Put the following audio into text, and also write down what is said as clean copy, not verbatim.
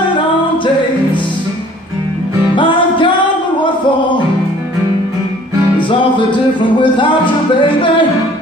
On dates, my God, but what for? It's awfully different without you, baby.